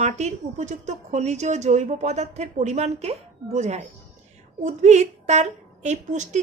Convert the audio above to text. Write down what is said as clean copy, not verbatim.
মাটির উপযুক্ত খনিজ জৈব পদার্থের পরিমাণকে বোঝায়। উদ্ভিদ তার এই পুষ্টি।